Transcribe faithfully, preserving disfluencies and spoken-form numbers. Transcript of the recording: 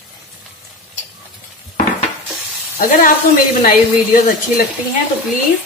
अगर आपको मेरी बनाई हुई वीडियोस अच्छी लगती हैं तो प्लीज।